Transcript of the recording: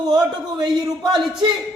ఓటుకు 1000 రూపాయలు ఇచ్చి.